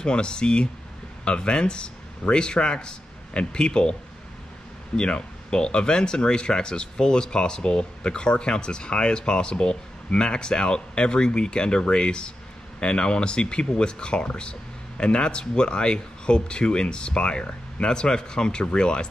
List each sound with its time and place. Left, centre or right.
0.0 s a man's voice: left
4.9 s speech: left